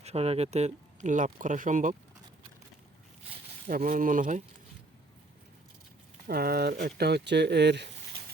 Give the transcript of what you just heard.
শশা ক্ষেতের লাভ করা সম্ভব আমার মনে হয়। আর একটা হচ্ছে এর।